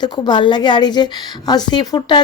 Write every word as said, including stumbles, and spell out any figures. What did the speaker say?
খুব ভালো লাগে। আর এই যে সি ফুডটা।